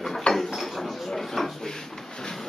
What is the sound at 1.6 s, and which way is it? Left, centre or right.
Drawer open or close, left.